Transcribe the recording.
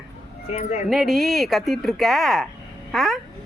என்னடி கத்திட்டு இருக்க? ஆ?